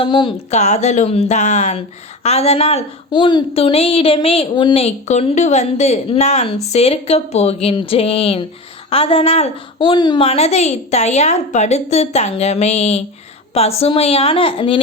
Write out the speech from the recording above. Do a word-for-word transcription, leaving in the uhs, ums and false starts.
காதலும் தான். அதனால் உன் துணையிடமே உன்னை கொண்டு வந்து நான் சேர்க்கப் போகின்றேன். அதனால் உன் மனதை தயார்படுத்து தங்கமே. பசுமையான நினை.